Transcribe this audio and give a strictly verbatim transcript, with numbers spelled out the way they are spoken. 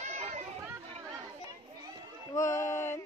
One.